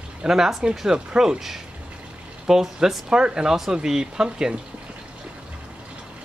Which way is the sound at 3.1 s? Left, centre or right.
Centre.